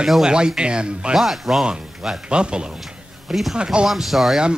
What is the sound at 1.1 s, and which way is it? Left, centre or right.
Speech, centre.